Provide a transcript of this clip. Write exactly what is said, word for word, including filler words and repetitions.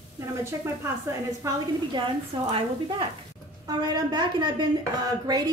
Then I'm gonna check my pasta and it's probably gonna be done, so I will be back. All right, I'm back and I've been uh, grating.